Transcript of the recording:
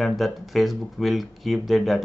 That Facebook will keep their data.